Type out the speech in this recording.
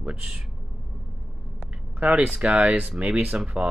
Which, cloudy skies, maybe some fog.